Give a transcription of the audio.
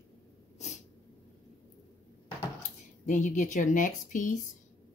Then you get your next piece.